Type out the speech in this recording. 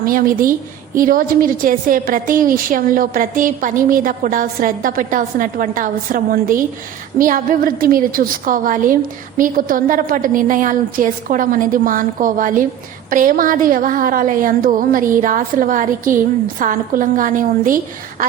సమయం ఇది. ఈరోజు మీరు చేసే ప్రతి విషయంలో, ప్రతి పని మీద కూడా శ్రద్ధ పెట్టాల్సినటువంటి అవసరం ఉంది. మీ అభివృద్ధి మీరు చూసుకోవాలి. మీకు తొందరపాటు నిర్ణయాలు చేసుకోవడం అనేది మానుకోవాలి. ప్రేమాది వ్యవహారాల యందు మరి ఈ రాసుల వారికి సానుకూలంగానే ఉంది.